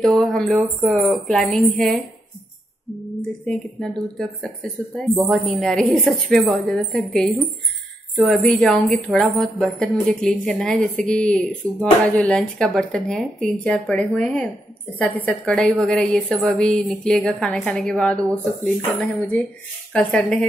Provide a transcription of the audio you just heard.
तो हम लोग प्लानिंग है, देखते हैं कितना दूर तक सक्सेस होता है। बहुत नींद आ रही है सच में, बहुत ज़्यादा थक गई हूँ। तो अभी जाऊंगी, थोड़ा बहुत बर्तन मुझे क्लीन करना है, जैसे कि सुबह का जो लंच का बर्तन है 3-4 पड़े हुए हैं, साथ ही साथ कढ़ाई वगैरह ये सब अभी निकलेगा खाना खाने के बाद, वो सब क्लीन करना है मुझे। कल संडे है।